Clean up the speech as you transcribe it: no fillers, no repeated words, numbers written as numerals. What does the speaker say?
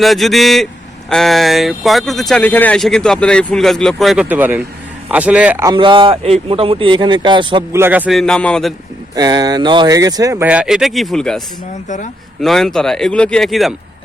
আপনারা যদি ক্রয় করতে চান এখানে এসে কিন্তু আপনারা এই ফুল গাছগুলো ক্রয় করতে পারেন। আসলে আমরা এই মোটামুটি এখানকার সবগুলা গাছের নাম আমাদের নেওয়া হয়ে গেছে। ভাইয়া, এটা কি ফুল গাছ? নয়নতারা। নয়নতারা। এগুলো কি একই দাম?